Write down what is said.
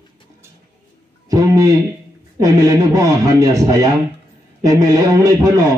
Chung ni MLA no pho ang hamya sa ya, MLA ongnai pho no.